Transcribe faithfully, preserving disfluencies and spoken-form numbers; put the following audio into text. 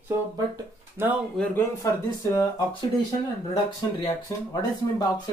So but now we are going for this uh, oxidation and reduction reaction. What is meant by oxidation?